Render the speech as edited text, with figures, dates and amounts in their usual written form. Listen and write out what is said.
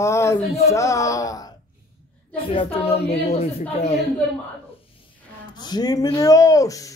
Alabanza. Sea Ya se está tu nombre oyendo, se está glorificado. viendo, hermano. Sí, mi Dios.